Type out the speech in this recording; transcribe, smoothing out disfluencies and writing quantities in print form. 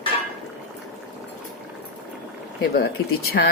हे बघा किती छान.